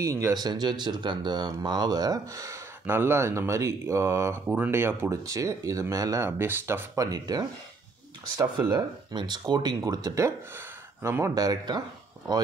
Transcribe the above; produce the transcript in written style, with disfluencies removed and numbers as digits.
இங்கே செஞ்சு வச்சுருக்க அந்த மாவை நல்லா இந்த மாதிரி உருண்டையாக பிடிச்சி இது மேலே அப்படியே ஸ்டஃப் பண்ணிவிட்டு, ஸ்டஃப்பில் மீன்ஸ் கோட்டிங் கொடுத்துட்டு நம்ம டைரெக்டாக.